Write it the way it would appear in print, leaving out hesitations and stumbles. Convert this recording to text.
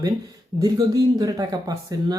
দীর্ঘদিন ধরে টাকা পাচ্ছেন না।